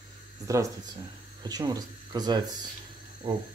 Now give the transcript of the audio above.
Здравствуйте! Хочу вам рассказать об